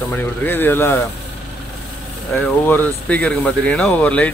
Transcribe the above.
பண்ணி கொடுத்துருக்கு. இது எல்லாம் ஒவ்வொரு ஸ்பீக்கருக்கும் பார்த்துட்டிங்கன்னா ஒவ்வொரு லைட்.